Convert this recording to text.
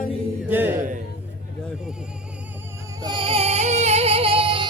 જય.